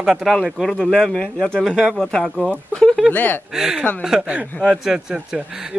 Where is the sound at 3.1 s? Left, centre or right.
Left.